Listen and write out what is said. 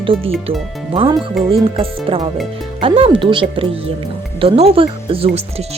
До відео. Вам хвилинка справи, а нам дуже приємно. До нових зустрічей!